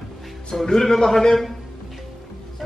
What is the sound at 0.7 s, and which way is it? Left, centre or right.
Speech, centre.